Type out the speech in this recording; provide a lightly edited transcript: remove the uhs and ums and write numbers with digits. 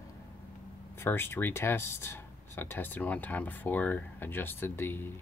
First retest. So I tested one time before, adjusted the